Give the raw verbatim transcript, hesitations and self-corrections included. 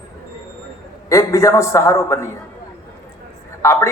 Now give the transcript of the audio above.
એકબીજાનો સહારો બનીએ. આપણી.